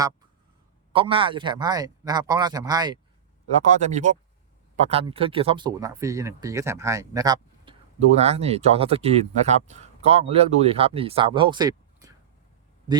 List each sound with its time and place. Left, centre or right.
0.9 s speech: centre
3.5 s speech: right